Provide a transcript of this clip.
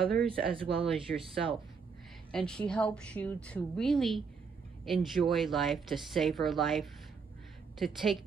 Others as well as yourself. And she helps you to really enjoy life, to savor life, to take